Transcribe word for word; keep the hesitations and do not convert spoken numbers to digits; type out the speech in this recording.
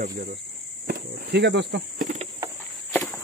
गया दोस्तों। तो ठीक है दोस्तों।